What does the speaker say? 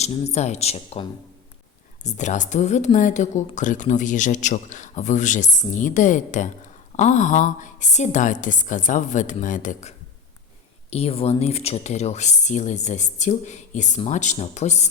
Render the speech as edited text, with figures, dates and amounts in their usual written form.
Зайчиком. "Здрастуй, ведмедику, — крикнув їжачок. — Ви вже снідаєте?" "Ага, сідайте, — сказав ведмедик. І вони вчотирьох сіли за стіл і смачно поснідали.